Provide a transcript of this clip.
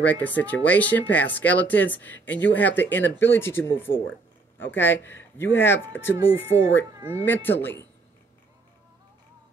Record situation, past skeletons, and you have the inability to move forward. Okay? You have to move forward mentally.